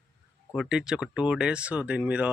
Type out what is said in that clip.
కొట్టించి ఒక 2 డేస్ దీని మీద.